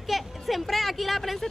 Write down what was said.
Que siempre aquí la prensa.